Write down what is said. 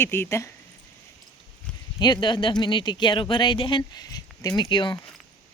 હતી તા એ 10-10 મિનિટ ક્યારો ભરાઈ જાય ને તે મેં કહ્યું.